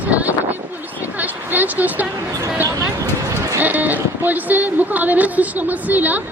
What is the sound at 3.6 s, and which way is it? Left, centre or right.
Sheep, right.